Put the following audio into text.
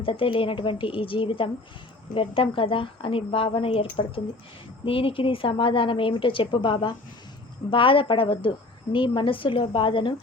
లేనటువంటి ఈ జీవితం వ్యర్థం కదా అని భావన ఏర్పడుతుంది. దీనికి నీ సమాధానం ఏమిటో చెప్పు బాబా. బాధపడవద్దు. నీ మనస్సులో బాధను.